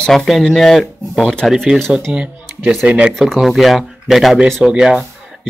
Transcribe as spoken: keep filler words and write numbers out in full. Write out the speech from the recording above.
Software engineer बहुत सारी fields होती हैं, जैसे नेटवर्क हो गया, डेटाबेस हो गया।